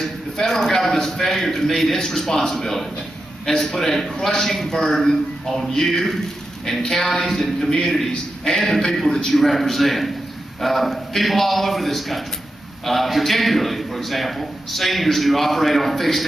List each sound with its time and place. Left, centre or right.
0.0 s a man's voice: centre